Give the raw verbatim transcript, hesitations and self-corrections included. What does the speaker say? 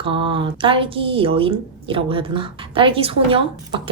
딸기 여인이라고 해야 되나? 딸기 소녀밖에.